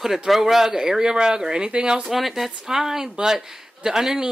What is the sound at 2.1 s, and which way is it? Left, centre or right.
Speech, centre.